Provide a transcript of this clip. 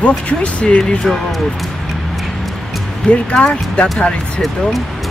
Ողջույն, սիրելի ժողովուրդ։ Երկար դադարից հետո։